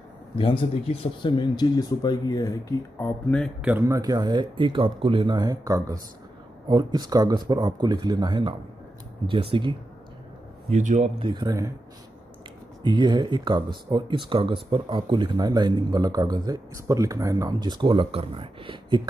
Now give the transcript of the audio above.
ध्यान से देखिए, सबसे मेन चीज़ इस उपाय की यह है कि आपने करना क्या है, एक आपको लेना है कागज़ और इस कागज़ पर आपको लिख लेना है नाम। जैसे कि ये जो आप देख रहे हैं ये है एक कागज़ और इस कागज़ पर आपको लिखना है, लाइनिंग वाला कागज़ है, इस पर लिखना है नाम जिसको अलग करना है। एक।